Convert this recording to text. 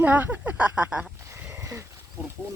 Na. Purpuna.